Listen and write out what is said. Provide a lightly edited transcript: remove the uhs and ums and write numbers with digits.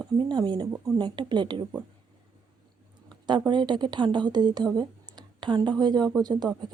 আমি নামিয়ে নেব অন্য একটা প্লেটের উপর। তারপরে এটাকে ঠান্ডা হতে দিতে হবে। ঠান্ডা হয়ে যাওয়া পর্যন্ত অপেক্ষা।